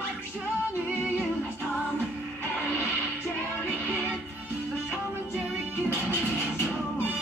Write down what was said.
Action is Tom and Jerry Kids, the Tom and Jerry Kids Show.